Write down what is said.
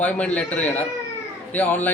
Appointment letter येणार, ते online.